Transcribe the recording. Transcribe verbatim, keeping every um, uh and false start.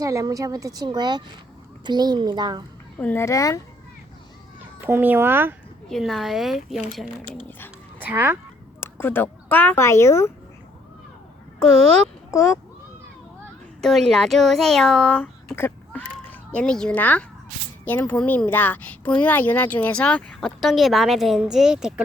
레몬 샤베트 친구의 블링입니다. 오늘은 봄이와 유나의 미용 채널입니다. 자, 구독과 좋아요 꾹 꾹 눌러주세요. 그, 얘는 유나, 얘는 봄이입니다. 봄이와 유나 중에서 어떤 게 마음에 드는지 댓글.